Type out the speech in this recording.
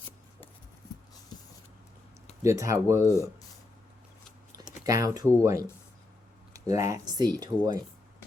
The Tower 9ถ้วย และ 4 ถ้วย